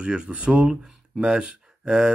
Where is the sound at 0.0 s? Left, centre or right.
Right.